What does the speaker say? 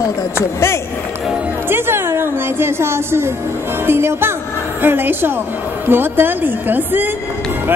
的准备。接着，让我们来介绍是第6棒二垒手罗德里格斯。